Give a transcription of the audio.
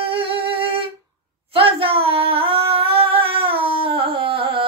फजा।